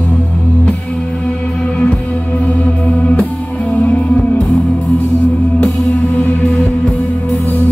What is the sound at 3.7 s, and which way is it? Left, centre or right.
Music, left.